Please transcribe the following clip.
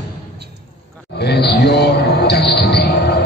It's your destiny.